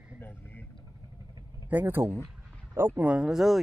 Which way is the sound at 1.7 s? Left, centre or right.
Right.